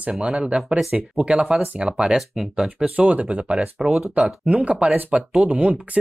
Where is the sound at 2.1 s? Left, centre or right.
Centre.